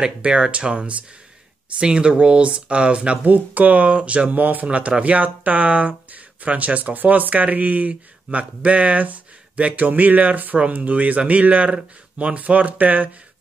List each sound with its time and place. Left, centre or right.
0.2 s speech: right
3.3 s speech: right
3.9 s speech: right
4.3 s speech: right
4.6 s speech: right
6.8 s speech: right
8.3 s speech: right
9.8 s speech: right
10.7 s speech: right
12.4 s speech: right